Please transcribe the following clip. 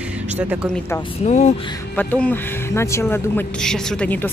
Что это комитас. Ну, потом начала думать, что сейчас что-то не то.